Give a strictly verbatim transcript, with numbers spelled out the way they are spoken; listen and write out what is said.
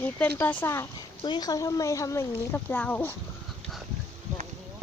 นี่เป็นปราสาทอุ้ยเขาทำไมทำอย่างนี้กับเรา